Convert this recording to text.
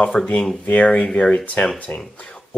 For being very, very tempting.